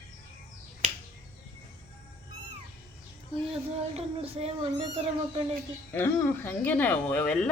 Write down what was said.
ಅಯ್ಯೋ, ಅದು ಆಲ್ಟು ನೋಡಿ, ಸೇಮ್ ಒಂದೇ ಥರ ಮಕ್ಕಂಡೈತಿ. ಹ್ಞೂ, ಹಾಗೇನೆ ಅವು ಅವೆಲ್ಲ.